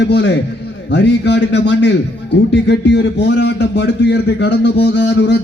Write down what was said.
പോലെ അരീക്കാടിന്റെ മണ്ണിൽ കൂട്ടിക്കെട്ടിയൊരു പോരാട്ടം പടുത്തുയർത്തി കടന്നു പോകാൻ.